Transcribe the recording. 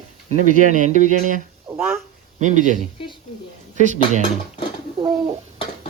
என்ன ബിരിയാണി? എന്ത് ബിരിയാണിയാ? മീൻ ബിരിയാണി, ഫിഷ് ബിരിയാണി.